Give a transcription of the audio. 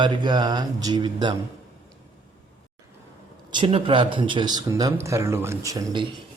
వారిగా జీవిద్దాం. చిన్న ప్రార్థన చేసుకుందాం. తలలు వంచండి.